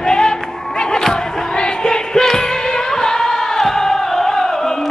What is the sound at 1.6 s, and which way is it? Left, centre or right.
Music, left.